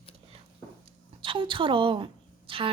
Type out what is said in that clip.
청처럼 잘.